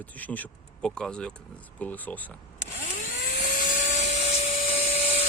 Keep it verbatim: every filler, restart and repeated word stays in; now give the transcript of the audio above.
Точніше, показую, як пилососа.